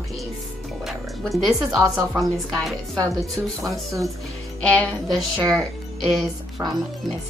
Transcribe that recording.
Piece or whatever. This is also from Missguided. So the two swimsuits and the shirt is from Miss.